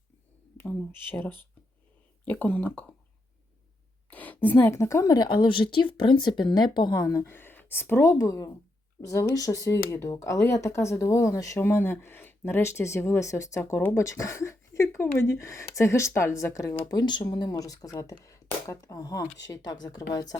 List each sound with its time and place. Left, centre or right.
0.5 s speech: left
4.1 s a sound: centre
4.7 s speech: left
5.0 s speech: left
7.1 s speech: left
8.1 s speech: left
16.8 s speech: left